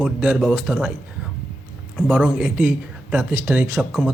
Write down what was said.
Vote দেওয়ার ব্যবস্থা নয়, বরং এটি প্রাতিষ্ঠানিক সক্ষমতা।